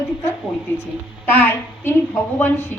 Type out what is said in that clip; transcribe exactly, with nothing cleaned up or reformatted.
প্রতিকার করিতেছে। তাই তিনি ভগবান শ্রী।